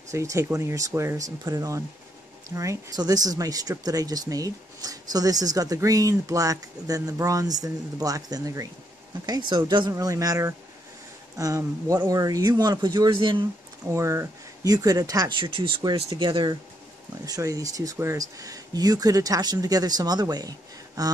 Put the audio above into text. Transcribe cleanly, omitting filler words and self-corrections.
So you take one of your squares and put it on. All right, so this is my strip that I just made. So this has got the green, the black, then the bronze, then the black, then the green. Okay, so it doesn't really matter what order you want to put yours in, or you could attach your two squares together. Let me show you these two squares. You could attach them together some other way.